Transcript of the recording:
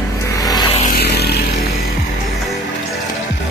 (no speech)